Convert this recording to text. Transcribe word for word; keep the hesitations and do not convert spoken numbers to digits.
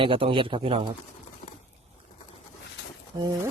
ก็ต้องเฮ็ดครับพี่น้องครับ เออ